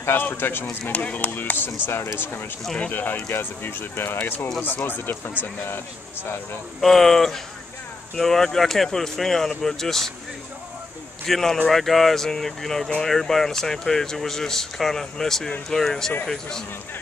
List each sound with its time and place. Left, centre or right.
0.0 s speech: left
0.9 s speech: left
1.9 s speech: left
2.8 s speech: left
6.8 s speech: centre
11.2 s speech: centre